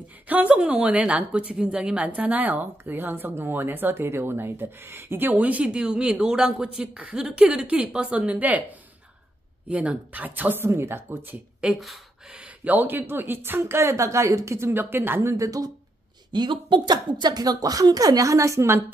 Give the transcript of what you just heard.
현성농원에 난꽃이 굉장히 많잖아요. 그 현성농원에서 데려온 아이들. 이게 온시디움이 노란 꽃이 그렇게 그렇게 이뻤었는데 얘는 다 졌습니다. 꽃이. 에이구. 여기도 이 창가에다가 이렇게 좀 몇 개 놨는데도 이거 뽁짝뽁짝 해갖고 한 칸에 하나씩만.